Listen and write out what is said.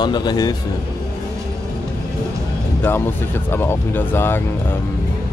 Hilfe. Da muss ich jetzt aber auch wieder sagen,